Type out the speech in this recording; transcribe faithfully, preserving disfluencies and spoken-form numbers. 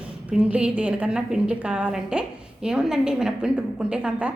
పిండ్లు దేనికన్నా పిండ్లు కావాలంటే ఏముందండి, మినప్పిండి రుబ్బుకుంటే కొంత.